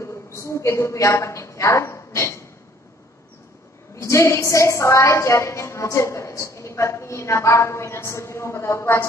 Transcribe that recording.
શું કીધું હતું એ આપણને ખ્યાલ નથી. બીજે દિવસે સવારે જ્યારે એને હાજર કરે છે, એની પત્ની, એના બાળકો, એના સ્વજનો બધા ઊભા છે.